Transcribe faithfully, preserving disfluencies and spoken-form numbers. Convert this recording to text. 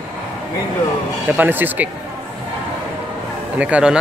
Japanese cheesecake. Aneka donat.